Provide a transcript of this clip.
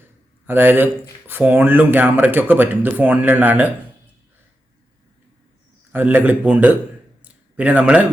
അതായത് ഫോണിലും ക്യാമറയ്ക്കൊക്കെ പറ്റും. ഇത് ഫോണിലുള്ളതാണ്, അതിലുള്ള ക്ലിപ്പുണ്ട്. പിന്നെ നമ്മൾ